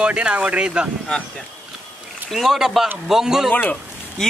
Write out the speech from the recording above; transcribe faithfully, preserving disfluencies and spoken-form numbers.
ఒకటి నాకు ఒకటి రేద్దాం. ఇంకొకటి అబ్బా బొంగులు. ఈ.